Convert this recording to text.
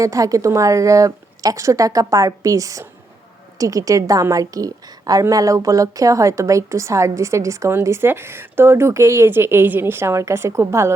থাকে তোমার 100 টাকা পার পিস টিকিটের দাম আর কি। আর মেলা উপলক্ষে হয়তো বা একটু ছাড় দিছে, ডিসকাউন্ট দিছে। তো ঢুকেই এই যে এই জিনিসটা আমার কাছে খুব ভালো।